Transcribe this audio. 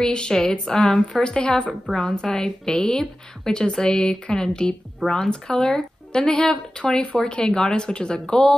Three shades. First they have Bronzeye Babe, which is a kind of deep bronze color. Then they have 24K Goddess, which is a gold.